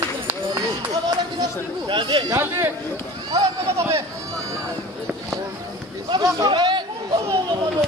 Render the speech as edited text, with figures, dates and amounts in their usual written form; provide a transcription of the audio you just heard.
Geldi. Geldi. Evet Mehmet abi.